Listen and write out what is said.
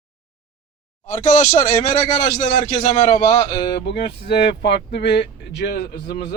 Arkadaşlar, Emre Garaj'dan herkese merhaba. Bugün size farklı bir cihazımızı